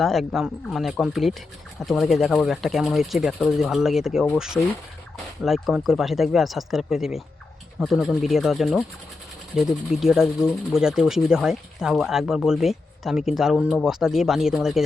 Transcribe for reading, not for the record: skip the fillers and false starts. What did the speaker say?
একদম মানে কমপ্লিট। আর তোমাদেরকে দেখাবো ব্যাগটা কেমন হয়েছে। ব্যাগটা যদি ভালো লাগে তাকে অবশ্যই লাইক কমেন্ট করে পাশে থাকবে আর সাবস্ক্রাইব করে দেবে নতুন নতুন ভিডিও দেওয়ার জন্য। যেহেতু ভিডিওটা যদি বোঝাতে অসুবিধা হয় তাও একবার বলবে, তো আমি কিন্তু আরও অন্য বস্তা দিয়ে বানিয়ে তোমাদেরকে।